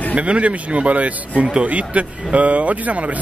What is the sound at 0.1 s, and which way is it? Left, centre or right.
Speech, right.